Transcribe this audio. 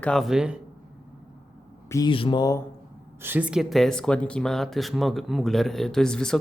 Kawy, piżmo, wszystkie te składniki ma też Mugler. To jest